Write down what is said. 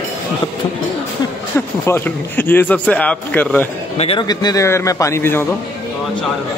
वरुण ये सबसे ऐप्ट कर रहा है। मैं कह रहा हूँ कितने देगा अगर मैं पानी पी जाऊँ तो? 4000।